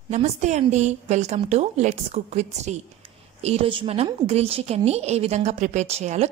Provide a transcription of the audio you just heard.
నమస్తే అండి, welcome to let's cook with Sri. ఈరోజు మనం గ్రిల్ చికెన్ని ఏ విధంగా ప్రిపేర్ చేయాలో